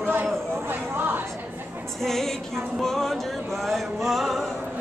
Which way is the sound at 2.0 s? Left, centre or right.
Centre.